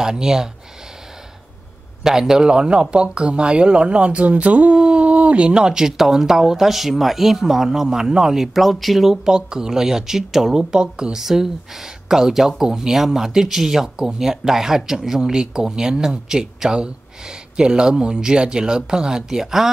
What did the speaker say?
Niag daim ntawd los noj pob kws mas yuav los noj ntxug ntxug li noj tsis tau ntau, tab sis mas ib hmos no mas noj li plaub tsib lub pob kws los yog tsib rau lub pob kws xwb. Kaw cov kaus hniav mas twb tsis yog kaus hniav dais, haj tseem zoo li kaus hniav neeg tsem tsawv. Ces lawv mus ntsia ces lawv pheej hais tias, Ab,